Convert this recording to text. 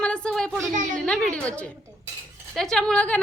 मला सवय पडून गेली ना व्हिडिओची, त्याच्यामुळं का.